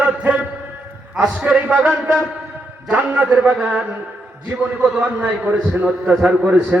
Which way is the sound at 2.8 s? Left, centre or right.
Right.